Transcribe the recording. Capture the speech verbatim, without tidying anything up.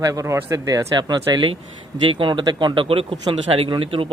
ভাইবার, হোয়াটসঅ্যাপ দেওয়া আছে, আপনারা চাইলেই যে কোনোটাতে কন্ট্যাক্ট করে খুব সুন্দর শাড়িগুলো নিতে।